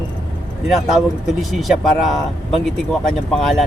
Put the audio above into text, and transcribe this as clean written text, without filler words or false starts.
Tinatawag ito lisensya para banggitin ko ang kanyang pangalan.